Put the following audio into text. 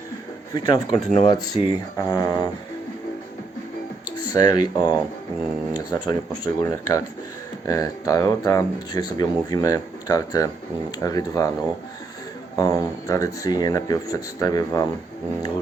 Witam w kontynuacji serii o znaczeniu poszczególnych kart Tarota. Dzisiaj sobie omówimy kartę Rydwanu. Tradycyjnie najpierw przedstawię Wam